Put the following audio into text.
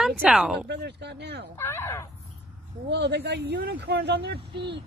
Look at what Out. Brothers got now. Whoa, they got unicorns on their feet.